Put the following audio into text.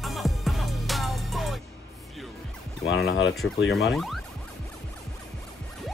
You want to know how to triple your money?